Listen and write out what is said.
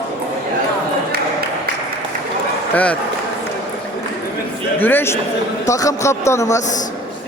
Evet. Güreş takım kaptanımız.